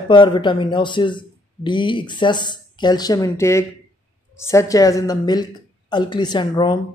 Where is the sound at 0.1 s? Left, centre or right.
Centre.